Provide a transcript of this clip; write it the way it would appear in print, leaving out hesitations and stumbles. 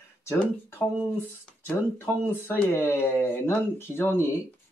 전통 서예는 기존이